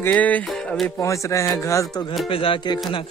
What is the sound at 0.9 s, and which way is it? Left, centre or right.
Speech, left.